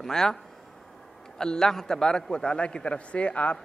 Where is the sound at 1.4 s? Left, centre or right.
Centre.